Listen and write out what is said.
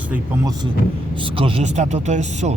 Z tej pomocy skorzysta, to to jest cud.